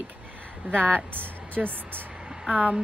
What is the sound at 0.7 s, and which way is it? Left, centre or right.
Speech, left.